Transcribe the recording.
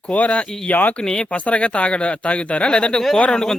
కూర ఈ ఆకుని పసరగా తాగుతారా లేదంటే కూర వండుకొని?